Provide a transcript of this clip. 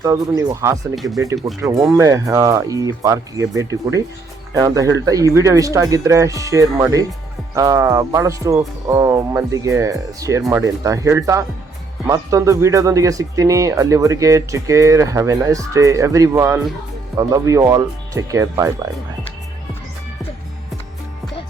ಯಾವತ್ತಾದರೂ ನೀವು ಹಾಸನಕ್ಕೆ ಭೇಟಿ ಕೊಟ್ಟರೆ ಒಮ್ಮೆ ಈ ಪಾರ್ಕಿಗೆ ಭೇಟಿ ಕೊಡಿ ಅಂತ ಹೇಳ್ತಾ, ಈ ವಿಡಿಯೋ ಇಷ್ಟ ಆಗಿದ್ದರೆ ಶೇರ್ ಮಾಡಿ, ಭಾಳಷ್ಟು ಮಂದಿಗೆ ಶೇರ್ ಮಾಡಿ ಅಂತ ಹೇಳ್ತಾ ಮತ್ತೊಂದು ವಿಡಿಯೋದೊಂದಿಗೆ ಸಿಗ್ತೀನಿ. ಅಲ್ಲಿವರೆಗೆ take care, have a nice day everyone. Love you all, take care, bye bye bye.